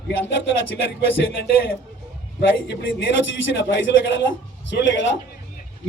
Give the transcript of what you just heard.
మీ అందరితో నా చిన్న రిక్వెస్ట్ ఏంటంటే, ఇప్పుడు నేను వచ్చి చూసిన ప్రైజులు ఎక్కడన్నా చూడలే కదా.